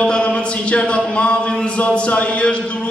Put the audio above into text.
Dhe më të sinqerta të Madhin Zot, se Ai është.